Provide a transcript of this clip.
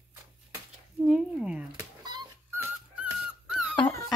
Yeah. Oh,